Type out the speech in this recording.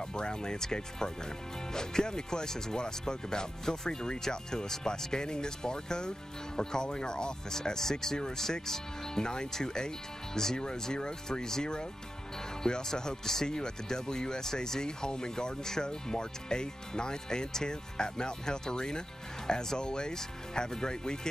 Brown Landscapes program. If you have any questions of what I spoke about, feel free to reach out to us by scanning this barcode or calling our office at 606-928-0030. We also hope to see you at the WSAZ Home and Garden Show, March 8th, 9th, and 10th at Mountain Health Arena. As always, have a great weekend.